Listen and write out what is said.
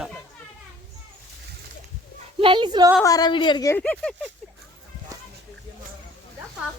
நல்ல ஸ்லோவா வர வீடியோ இருக்கேன்.